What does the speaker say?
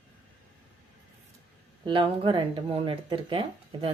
லவங்கம் 2-3 எடுத்திருக்கேன். இதை.